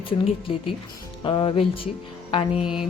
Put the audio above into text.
ठेचून घेतली ती वेलची आणि.